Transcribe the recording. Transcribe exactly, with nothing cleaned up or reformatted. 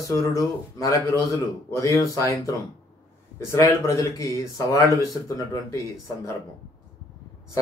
సూర్యుడు నలభై రోజులు ఉదయం సాయంత్రం ఇస్రాయేల్ ప్రజలకి సవాళ్లు విసురుతున్నటువంటి సందర్భం.